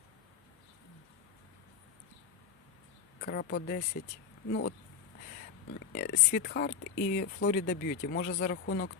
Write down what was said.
Крапо 10. Ну, от Sweetheart і Florida Beauty. Може, за рахунок